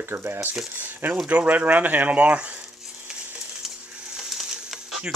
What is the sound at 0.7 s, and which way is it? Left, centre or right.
Speech, right.